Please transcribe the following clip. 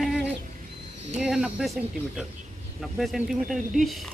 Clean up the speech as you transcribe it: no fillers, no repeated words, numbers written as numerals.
ये है 90 centimetre, 90 centimetre की डिश।